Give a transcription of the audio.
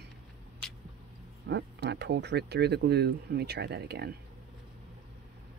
Oh, I pulled it through the glue. Let me try that again.